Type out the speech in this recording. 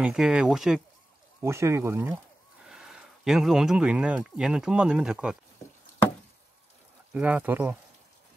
이게 오시액이거든요. 얘는 그래도 어느 정도 있네요. 얘는 좀만 넣으면 될 것 같아요. 으아, 더러워.